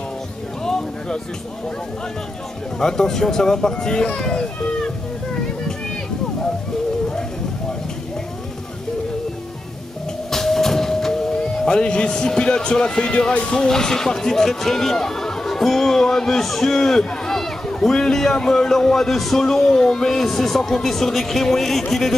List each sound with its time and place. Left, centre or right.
0.7 s a sound: centre
2.8 s speech: centre
10.3 s music: centre; by 13.5 s left
13.5 s speech: centre